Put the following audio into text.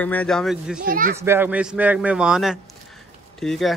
में जहाँ जिस बैग में, इस बैग में वान है, ठीक है।